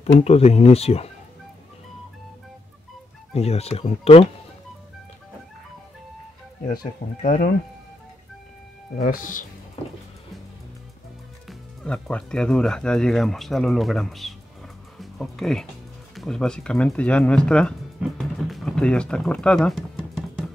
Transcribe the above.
Punto de inicio. Y ya se juntó. Ya se juntaron la cuarteadura. Ya llegamos, ya lo logramos. Ok, pues básicamente ya nuestra botella está cortada.